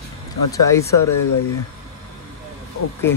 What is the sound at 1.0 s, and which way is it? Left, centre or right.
Speech, left.